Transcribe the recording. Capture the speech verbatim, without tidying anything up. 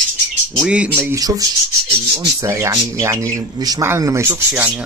وما يشوفش الأنثى. يعني يعني مش معنى انه ما يشوفش يعني.